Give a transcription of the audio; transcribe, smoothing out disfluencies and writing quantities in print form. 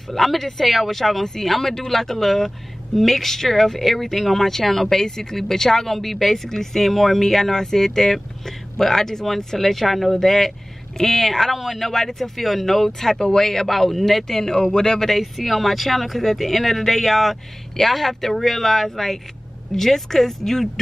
I'ma just tell y'all what y'all gonna see. I'ma do like a little mixture of everything on my channel basically, but y'all gonna be basically seeing more of me. I know I said that, but I just wanted to let y'all know that. And I don't want nobody to feel no type of way about nothing or whatever they see on my channel, because at the end of the day, y'all have to realize, like, just because you